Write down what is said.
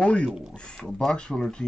Royals, a box filler team.